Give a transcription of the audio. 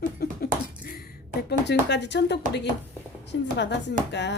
백봉 지금까지 천덕꾸러기 신스 받았으니까.